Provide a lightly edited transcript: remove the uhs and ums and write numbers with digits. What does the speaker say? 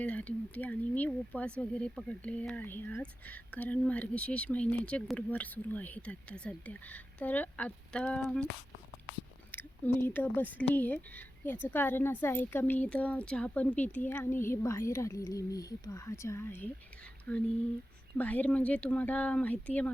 झाली होती आणि मी उपवास वगैरे पकडलेला आहे आज, कारण मार्गशीर्ष महिन्याचे गुरुवार सुरू आहेत आत्ता सध्या. तर आत्ता मी इथं बसली आहे. याचं कारण असं आहे का मी इथं चहा पण पिते आहे आणि हे बाहेर आलेली मी. हे पहा, चहा आहे आणि बाहेर म्हणजे तुम्हाला माहिती आहे.